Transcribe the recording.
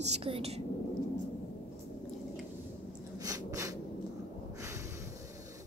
It's good.